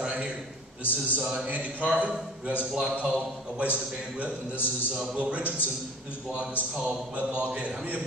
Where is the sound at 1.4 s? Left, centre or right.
Right.